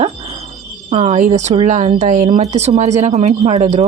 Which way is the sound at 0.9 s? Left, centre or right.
Right.